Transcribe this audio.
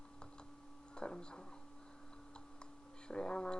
Tarım zamanı. Şuraya hemen.